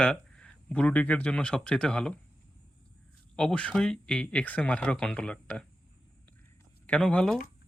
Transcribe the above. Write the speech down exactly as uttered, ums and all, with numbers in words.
ব্রুডিংয়ের জন্য সবচাইতে ভালো? অবশ্যই এই এক্স এম আঠারো কন্ট্রোলারটা। কেন ভালো?